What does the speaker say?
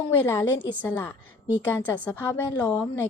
วงเวลาเล่นอิสระ มีการจัดสภาพแวดล้อมใน